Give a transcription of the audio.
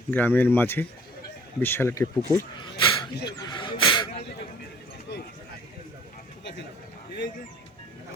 গ্রামের মাঝে বিশাল একটি পুকুর।